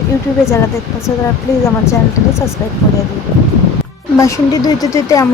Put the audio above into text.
ইউটিউবে যারা দেখতেছো তারা প্লিজ আমার চ্যানেলটাকে সাবস্ক্রাইব করে দিও। বাসনটি ধুইতে ধুইতে।